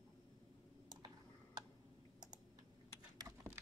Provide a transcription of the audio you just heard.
(no speech)